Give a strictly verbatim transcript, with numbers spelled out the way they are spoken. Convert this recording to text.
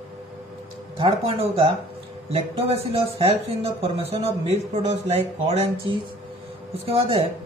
Third point होगा Lactobacillus helps in the formation of milk products like curd and cheese. उसके बाद है।